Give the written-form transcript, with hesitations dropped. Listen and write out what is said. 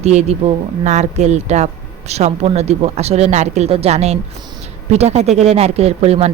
দিয়ে দিব, নারকেলটা সম্পূর্ণ দিব। আসলে নারকেল তো জানেন, পিঠা খাইতে গেলে নারকেলের পরিমাণ।